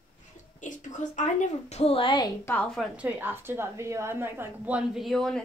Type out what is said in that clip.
It's because I never play Battlefront 2 after that video. I make like one video on it.